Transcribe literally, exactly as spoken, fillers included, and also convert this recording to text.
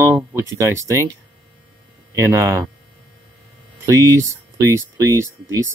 What you guys think. And uh, please, please, please be safe.